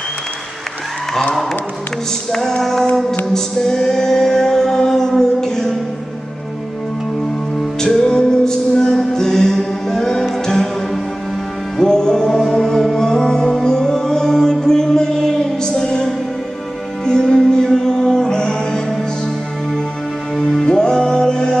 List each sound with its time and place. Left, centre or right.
2.3 s music: centre
7.5 s music: centre
20.3 s music: centre